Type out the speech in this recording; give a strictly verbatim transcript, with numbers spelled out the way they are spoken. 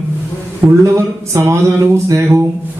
ഉള്ളവർ സമാധാനവും സ്നേഹവും.